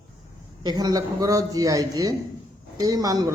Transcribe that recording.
এখানে লক্ষ্য করো, GIJ এই মানগুলো।